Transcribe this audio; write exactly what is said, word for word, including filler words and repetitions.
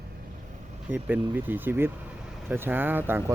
นี่เป็นวิถีชีวิต เช้าๆต่างคน